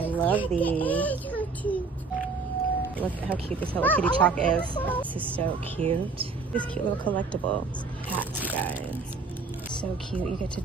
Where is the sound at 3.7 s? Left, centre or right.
Centre.